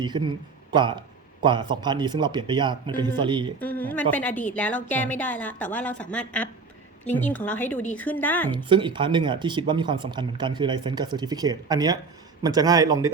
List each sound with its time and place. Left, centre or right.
0.0 s speech: centre
3.6 s a woman's voice: centre
8.4 s speech: centre